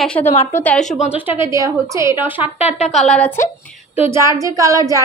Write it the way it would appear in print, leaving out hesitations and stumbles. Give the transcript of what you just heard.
একসাথে মাত্র 1350 টাকায় দেওয়া হচ্ছে। এটাও 7টা 8টা কালার আছে, তো যার যে কালার যার।